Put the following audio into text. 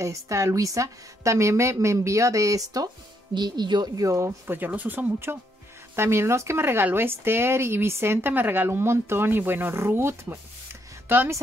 Esta Luisa también me envía de esto y yo, pues yo los uso mucho. También los que me regaló Esther y Vicente me regaló un montón. Y bueno, Ruth, bueno, todas mis